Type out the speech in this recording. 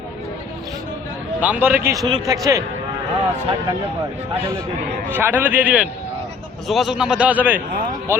দাম দরে কি সুযোগ থাকছে? হ্যাঁ, 60 ভাঙে পায়, 60 হলে দিয়ে দেবো। 60 হলে দিয়ে দিবেন। যোগাযোগ নাম্বার দেওয়া যাবে? বল।